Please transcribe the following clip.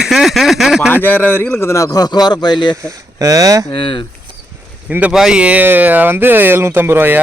5000 வரைக்கும் இருக்குது நான் கோரை பாயிலே. இந்த பாய் வந்து 750 ரூபாயா?